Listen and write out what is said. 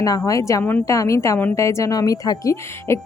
না হয়, যেমনটা আমি তেমনটাই যেন আমি থাকি।